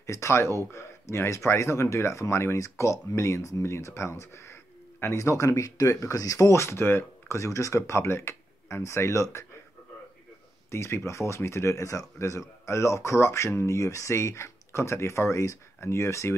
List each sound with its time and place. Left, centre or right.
0.0 s speech: left
10.7 s speech: left